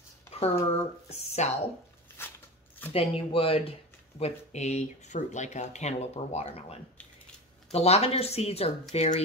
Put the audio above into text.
per cell than you would with a fruit like a cantaloupe or watermelon. The lavender seeds are very